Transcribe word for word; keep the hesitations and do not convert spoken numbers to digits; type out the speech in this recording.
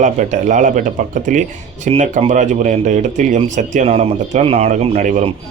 லாலாப்பேட்டை லாலாப்பேட்டை பக்கத்திலே சின்ன கம்பராஜபுரம் என்ற இடத்தில் எம் சத்யா நாடகமன்றத்தில் நாடகம் நடைபெறும்.